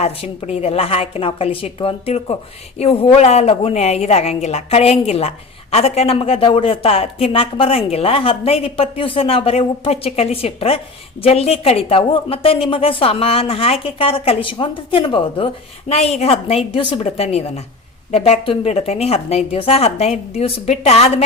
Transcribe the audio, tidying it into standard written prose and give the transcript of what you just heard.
ಅರ್ಶಿನ ಪುಡಿ ಇದೆಲ್ಲ ಹಾಕಿ ನಾವು ಕಲಿಸಿಟ್ಟು ಅಂತ ತಿಳ್ಕೊ, ಇವು ಹೋಳ ಲಘುನೆ ಇದಾಗಂಗಿಲ್ಲ, ಕಳೆಯಂಗಿಲ್ಲ. ಅದಕ್ಕೆ ನಮ್ಗೆ ದೌಡ ತಿನ್ನಕ್ಕೆ ಬರಂಗಿಲ್ಲ. 15-20 ದಿವಸ ನಾವು ಬರೀ ಉಪ್ಪು ಹಚ್ಚಿ ಕಲಿಸಿಟ್ರೆ ಜಲ್ದಿ ಕಳಿತಾವು. ಮತ್ತು ನಿಮಗೆ ಸಾಮಾನು ಹಾಕಿ ಖಾರ ಕಲಿಸ್ಕೊಂಡು ತಿನ್ಬೋದು. ನಾ ಈಗ 15 ದಿವ್ಸ ಬಿಡ್ತೇನೆ, ಇದನ್ನು ಡಬ್ಬ್ಯಾಗ ತುಂಬಿ ಇಡ್ತೇನೆ 15 ದಿವಸ. 15 ದಿವ್ಸ ಬಿಟ್ಟು ಆದ್ಮೇಲೆ.